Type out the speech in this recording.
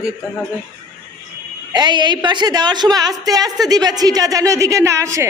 দিতে হবে। এই পাশে দেওয়ার সময় আস্তে আস্তে দিবে, ছিটা যেন এদিকে না আসে।